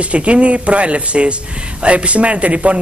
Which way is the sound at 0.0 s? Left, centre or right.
Right.